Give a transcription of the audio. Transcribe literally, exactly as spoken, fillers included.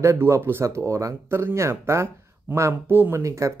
dua puluh satu orang ternyata mampu meningkatkan